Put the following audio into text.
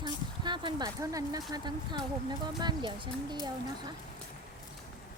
5,000 บาทเท่านั้นนะคะ ทั้งทาวน์โฮมแล้วก็บ้านเดี่ยวชั้นเดียวนะคะ